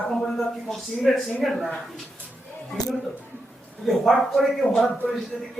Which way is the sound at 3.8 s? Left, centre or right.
Centre.